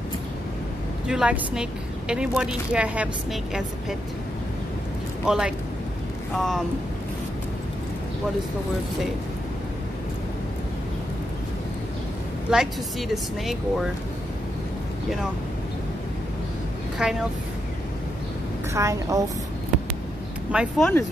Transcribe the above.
Do you like snake? Anybody here have snake as a pet? Or like, what is the word say? Like to see the snake, or, you know, kind of. My phone is